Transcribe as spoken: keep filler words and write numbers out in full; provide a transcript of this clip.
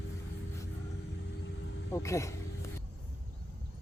Okay.